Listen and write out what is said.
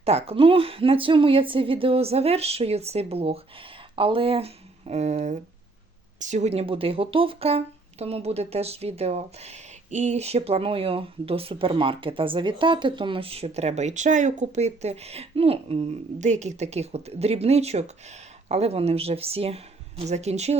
Так, ну, на цьому я це відео завершую, цей блог. Але сьогодні буде і готовка, тому буде теж відео. І ще планую до супермаркета завітати, тому що треба і чаю купити. Ну, деяких таких от дрібничок, але вони вже всі закінчили.